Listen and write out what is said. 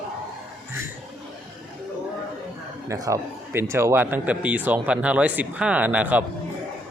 นะครับ เป็นเจ้าอาวาสตั้งแต่ปี 2515 นะครับ